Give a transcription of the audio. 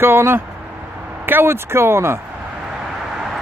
Corner. Coward's Corner.